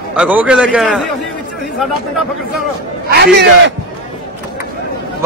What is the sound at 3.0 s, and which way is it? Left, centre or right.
Speech, right.